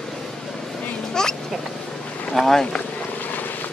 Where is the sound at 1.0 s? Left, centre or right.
Centre.